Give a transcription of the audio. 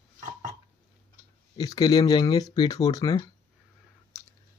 इसके लिए हम जाएंगे स्पीड फोर्स में।